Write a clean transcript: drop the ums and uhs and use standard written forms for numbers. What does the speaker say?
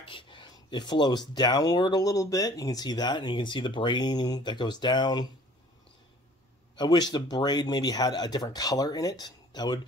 It flows downward a little bit. You can see that, and you can see the braiding that goes down. I wish the braid maybe had a different color in it. That would.